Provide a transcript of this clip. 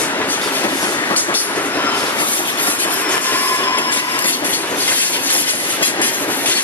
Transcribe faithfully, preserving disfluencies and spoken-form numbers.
(no speech)